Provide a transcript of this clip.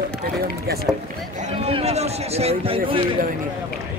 Te veo en mi casa. El número Pero hoy no he decidido venir.